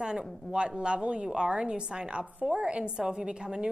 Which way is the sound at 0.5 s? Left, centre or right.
Right.